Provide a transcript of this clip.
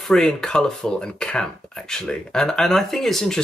Free and colourful and camp, actually. And I think it's interesting.